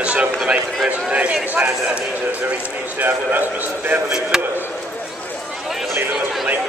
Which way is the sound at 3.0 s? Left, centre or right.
Right.